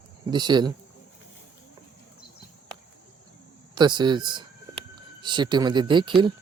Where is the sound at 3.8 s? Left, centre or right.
Centre.